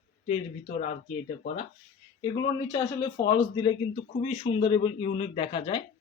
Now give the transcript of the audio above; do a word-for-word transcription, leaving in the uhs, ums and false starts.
ভিতর আর কি এটা করা। এগুলোর নিচে আসলে ফলস দিলে কিন্তু খুবই সুন্দর এবং ইউনিক দেখা যায়।